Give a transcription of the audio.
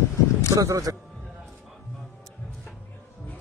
Terus, terus.